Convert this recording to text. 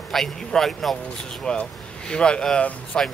He wrote novels as well. He wrote a famous